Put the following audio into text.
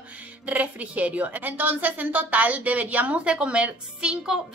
Refrigerio. Entonces, en total deberíamos de comer 5